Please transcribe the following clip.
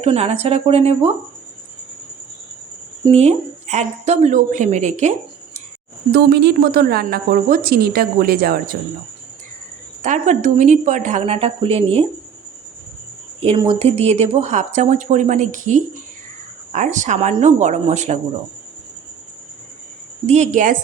একটু নাড়াচাড়া করে নেব। নিয়ে একদম লো ফ্লেমে রেখে 2 মিনিট মতন রান্না করব চিনিটা গলে যাওয়ার জন্য। তারপর 2 মিনিট পর ঢাকনাটা খুলে নিয়ে এর মধ্যে দিয়ে দেব হাফ চামচ পরিমাণে ঘি আর সামান্য গরম মশলা গুঁড়ো। দিয়ে গ্যাস।